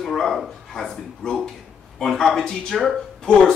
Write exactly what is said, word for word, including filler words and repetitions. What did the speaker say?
Morale has been broken. Unhappy teacher, poor.